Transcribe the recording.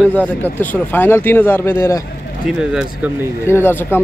3100 final 3000 रुपये दे रहा है। 3000 से कम नहीं दे। 3000 से कम।